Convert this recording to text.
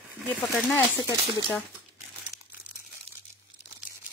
ये पकड़ना है ऐसे करके बेटा।